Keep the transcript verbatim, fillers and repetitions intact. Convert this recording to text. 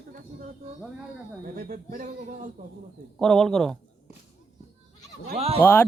করো, বল করো। হোয়াট.